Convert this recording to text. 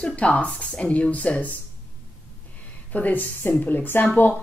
to tasks and users. For this simple example,